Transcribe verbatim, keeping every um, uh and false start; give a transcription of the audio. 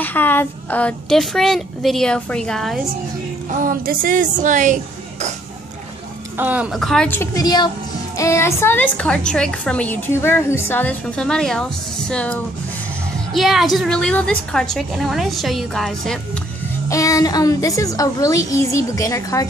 Have a different video for you guys. Um, this is like um, a card trick video, and I saw this card trick from a YouTuber who saw this from somebody else. So yeah, I just really love this card trick, and I want to show you guys it. And um, this is a really easy beginner card